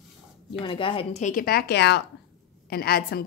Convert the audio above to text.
You want to go ahead and take it back out and add some